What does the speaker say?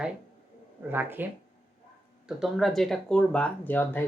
রাখে। তো তোমরা যেটা করবা, যে অধ্যায়।